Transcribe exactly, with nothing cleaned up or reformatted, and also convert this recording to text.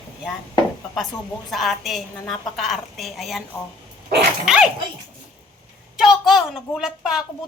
Ayan, papasubo sa ate na napakaarte. Ayan, oh. Ay! Choco! Nagulat pa ako.